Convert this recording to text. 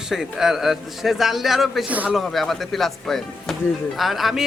আর সে জানলে আরো বেশি ভালো হবে, আমাদের প্লাস পয়েন্ট। জি জি। আর আমি